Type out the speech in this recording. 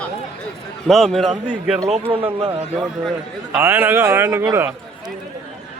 నా మీరు అంతా ఈ గెర లోపల ఉండన్నా, అర్థమవుతుంది. ఆయన కూడా.